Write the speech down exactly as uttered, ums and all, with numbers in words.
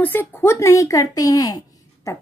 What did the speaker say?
उसे खुद नहीं करते हैं। तब।